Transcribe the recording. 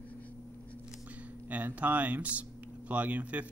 And times, plug in 50.